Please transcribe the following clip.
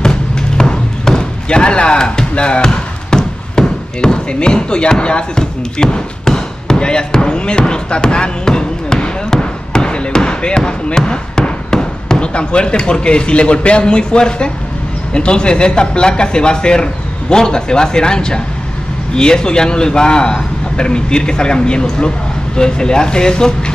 Ya el cemento ya hace su función. Ya está húmedo, no está tan húmedo, húmedo, húmedo. Entonces se le golpea más o menos, no tan fuerte, porque si le golpeas muy fuerte, entonces esta placa se va a hacer gorda, se va a hacer ancha, y eso ya no les va a permitir que salgan bien los bloques. Entonces se le hace eso.